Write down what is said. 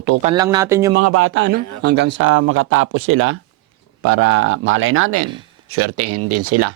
Tutukan lang natin yung mga bata, no? Hanggang sa makatapos sila para malay natin, swertehin din sila.